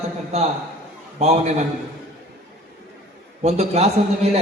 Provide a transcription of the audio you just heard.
ಅಂತಕ್ಕಂಥ ಭಾವನೆ ನನಗೆ. ಒಂದು ಕ್ಲಾಸ್ ಅಂದ ಮೇಲೆ.